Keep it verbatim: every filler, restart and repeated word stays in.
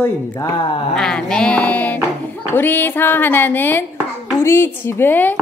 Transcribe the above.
입니다. 아멘. 우리 서하나는 우리 집에.